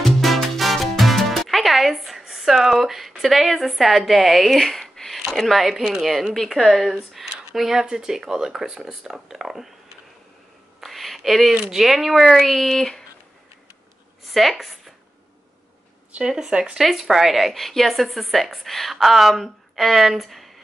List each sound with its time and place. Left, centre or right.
0.0 s music: centre
2.6 s speech: centre
10.8 s a sound: centre
11.7 s speech: centre
14.3 s speech: centre
16.3 s speech: centre
16.7 s speech: centre